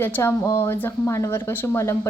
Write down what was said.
त्याच्या जखमांवर कशी मलम.